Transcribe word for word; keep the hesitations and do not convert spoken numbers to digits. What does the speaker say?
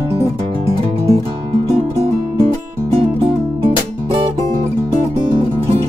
(no speech)